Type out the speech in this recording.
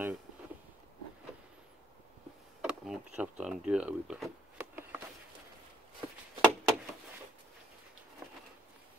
Now, I'll just have to undo it a wee bit.